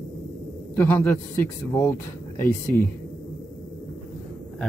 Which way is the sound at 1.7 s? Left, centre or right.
Centre.